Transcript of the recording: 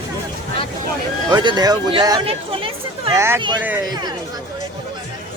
ওই তো ঢেউ বোঝা যাচ্ছে একবারে এই পর্যন্ত।